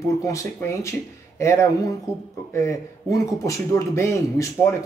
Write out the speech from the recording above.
Por consequente, era o único possuidor do bem, o espólio é